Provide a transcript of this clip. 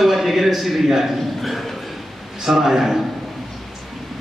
Wàcce yeneen sirriyaat yi, saraya yi.